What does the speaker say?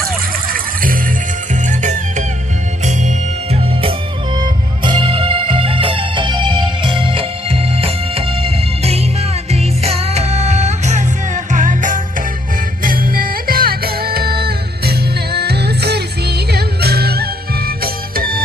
(no speech)